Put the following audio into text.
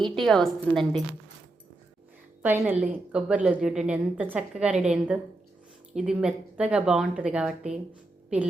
నీట్గా వస్తుందండి. ఫైనల్లీ కొబ్బరిలో చూడండి ఎంత చక్కగా రెడీ అయిందో. ఇది మెత్తగా బాగుంటుంది కాబట్టి.